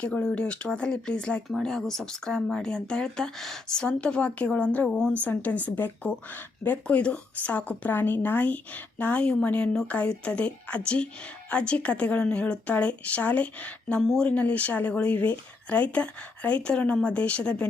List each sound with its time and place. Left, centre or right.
0.0 s speech: centre